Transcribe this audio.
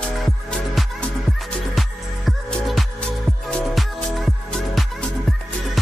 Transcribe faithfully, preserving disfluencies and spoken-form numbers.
(no speech)